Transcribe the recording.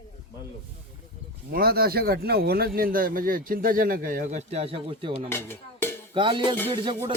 मुळात अशा घटना होणंच निंदा आहे, म्हणजे चिंताजनक आहे ह्या गोष्टी, अशा गोष्टी होणं. म्हणजे काल एक 150 कुठं.